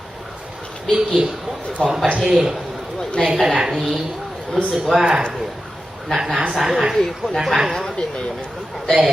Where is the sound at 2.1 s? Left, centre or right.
Right.